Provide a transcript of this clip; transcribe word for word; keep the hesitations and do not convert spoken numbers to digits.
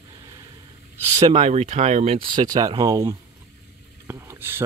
Semi-retirement, sits at home. So.